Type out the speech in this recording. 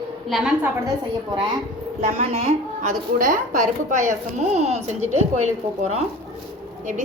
Lemon சாப்பாடு தான் செய்ய போகிறேன். லெமனு அது கூட பருப்பு பாயாசமும் செஞ்சுட்டு கோயிலுக்கு போக போகிறோம். எப்படி?